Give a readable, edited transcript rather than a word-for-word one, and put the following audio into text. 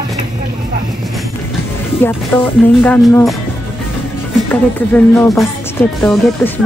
やっと念願の1ヶ月分のバスチケットをゲットしま